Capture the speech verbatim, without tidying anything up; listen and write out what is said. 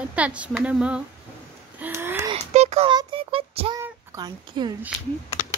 Touch me no more. They call it take what child. I can't kill she.